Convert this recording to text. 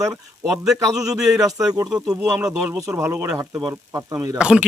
অর্ধেক কাজও যদি এই রাস্তায় করতো তবুও আমরা 10 বছর ভালো করে হাঁটতে পারতাম এই রাস্তা। এখন কি?